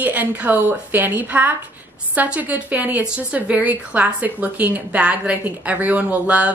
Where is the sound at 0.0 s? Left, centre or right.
Right.